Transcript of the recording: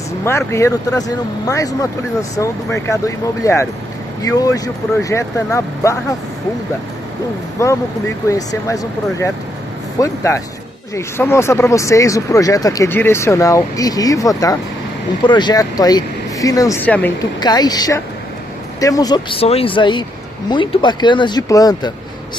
Marco Guerreiro trazendo mais uma atualização do mercado imobiliário. E hoje o projeto é na Barra Funda. Então vamos comigo conhecer mais um projeto fantástico. Gente, só mostrar para vocês, o projeto aqui é direcional e riva, tá? Um projeto aí, financiamento caixa. Temos opções aí muito bacanas de planta.